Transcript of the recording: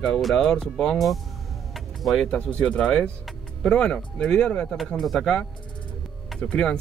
Carburador, supongo. Ahí está sucio otra vez. Pero bueno, el video lo voy a estar dejando hasta acá. Suscríbanse.